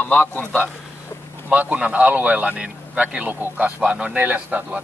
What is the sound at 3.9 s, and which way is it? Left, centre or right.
Speech, centre.